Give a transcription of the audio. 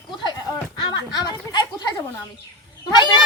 কোথায় আমার এই কোথায় যাবো না আমি? ভাইয়া।